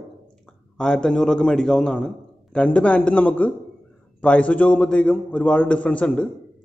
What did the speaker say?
1500 രൂപയ്ക്ക് മേടിക്കാവുന്നതാണ്. രണ്ട് പാൻറ്റും നമുക്ക് പ്രൈസ് വെച്ച് നോക്കുമ്പോഴത്തേക്കും ഒരുപാട് ഡിഫറൻസ് ഉണ്ട്.